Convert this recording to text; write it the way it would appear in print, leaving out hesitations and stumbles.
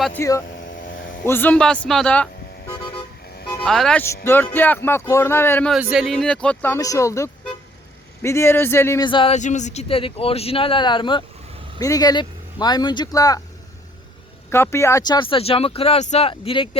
Kapatıyor. Uzun basmada araç dörtlü yakma, korna verme özelliğini de kodlamış olduk. Bir diğer özelliğimiz, aracımızı kilitledik. Orijinal alarmı. Biri gelip maymuncukla kapıyı açarsa, camı kırarsa direkt.